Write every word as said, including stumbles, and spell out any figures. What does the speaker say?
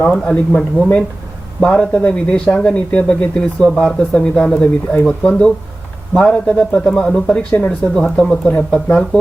Non alignment movement. ಭಾರತದ ವಿದೇಶಾಂಗ ನೀತಿಯ ಬಗ್ಗೆ ತಿಳಿಸುವ ಭಾರತ ಸಂವಿಧಾನದ ವಿಧಿ ಐವತ್ತೊಂದು. ಭಾರತದ ಪ್ರಥಮ ಅಣುಪರೀಕ್ಷೆ ನಡೆಸಿದ್ದು ಹತ್ತೊಂಬತ್ತು ನೂರ ಎಪ್ಪತ್ನಾಲ್ಕು.